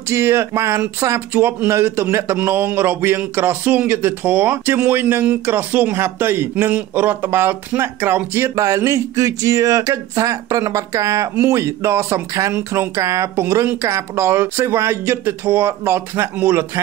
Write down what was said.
ជាបានផ្សារភ្ជាប់នៅទំនាក់ទំនងរវាងក្រសួងយុត្តិធម៌ជាមួយនឹងក្រសួងមហាផ្ទៃនិងរដ្ឋបាលថ្នាក់ក្រោមជាតិ ដែលនេះគឺជាកិច្ចសហប្រតិបត្តិការមួយដ៏សំខាន់ក្នុងការពង្រឹងការផ្ដល់សេវាយុត្តិធម៌ដល់ថ្នាក់មូលដ្ឋាន។